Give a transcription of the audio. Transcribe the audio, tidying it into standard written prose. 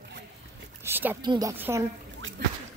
Stop doing that, Sam.